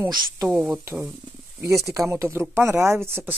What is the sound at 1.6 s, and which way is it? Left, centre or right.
Speech, right.